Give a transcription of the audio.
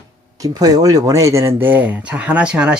김포에 올려 보내야 되는데 자, 하나씩 하나씩.